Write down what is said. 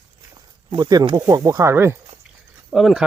บ่เต้นบ่ขวกบ่ขากเลย ว่ามัน